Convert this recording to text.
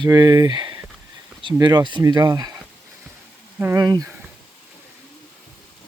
저희 지금 내려왔습니다. 한